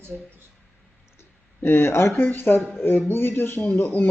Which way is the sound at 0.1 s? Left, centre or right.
Centre.